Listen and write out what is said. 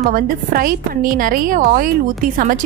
நம்ம வந்து ஃப்ரை பண்ணி நிறைய ஆயில் ஊற்றி சமைச்சு.